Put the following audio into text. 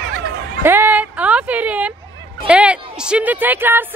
Evet, aferin. Evet, şimdi tekrar.